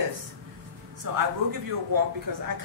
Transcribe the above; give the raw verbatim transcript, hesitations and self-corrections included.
So I will give you a walk because I